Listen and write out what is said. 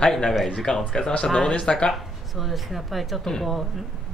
はい、長い時間お疲れ様でした。どうでしたか？そうですね、やっぱりちょっとこう、